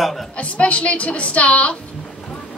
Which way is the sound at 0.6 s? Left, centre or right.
Left.